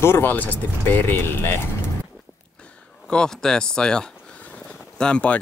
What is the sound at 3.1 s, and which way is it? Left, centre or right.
Speech, centre.